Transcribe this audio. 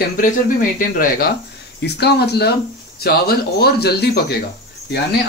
Temperature भी maintain रहेगा। इसका मतलब चावल और जल्दी पकेगा, यानी।